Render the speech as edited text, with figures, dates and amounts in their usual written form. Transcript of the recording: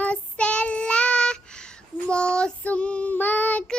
Mosella, Mosumma.